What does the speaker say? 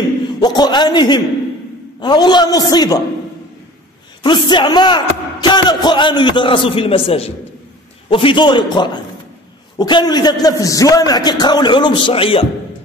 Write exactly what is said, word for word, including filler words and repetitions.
وقرآنهم. آه والله مصيبة. في الاستعمار كان القرآن يدرس في المساجد وفي دور القرآن، وكانوا وليداتنا في الجوامع كيقراو العلوم الشرعية.